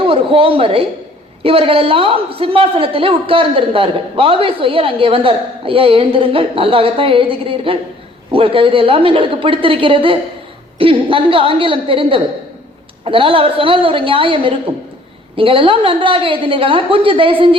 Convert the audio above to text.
ஒரு ஹோமரை இவர்களெல்லாம் சிம்மாசனத்திலே உட்கார்ந்திருந்தார்கள். வாவே ஐயர் அங்கே வந்தார். ஐயா எழுந்திருங்கள், நன்றாகத்தான் எழுதுகிறீர்கள், உங்கள் கவிதை எல்லாம் எங்களுக்கு பிடித்திருக்கிறது, நன்கு ஆங்கிலம் தெரிந்தவர், அதனால் அவர் சொன்னால் ஒரு நியாயம் இருக்கும், நீங்கள் எல்லாம் நன்றாக எழுதினீர்கள், கொஞ்சம் தயவு செஞ்சு.